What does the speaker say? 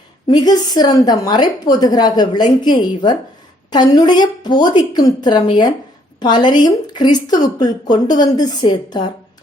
மிக சிறந்த மறைப்போதகராக விளங்கிய இவர் தன்னுடைய போதிக்கும் திறமையால் பலரையும் கிறிஸ்துவுக்குள் கொண்டு வந்து சேர்த்தார்.